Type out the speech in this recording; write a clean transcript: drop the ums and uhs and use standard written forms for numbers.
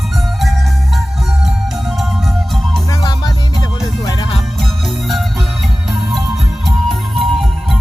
นางรำบ้านนี้มีแต่คนสวยๆนะครับ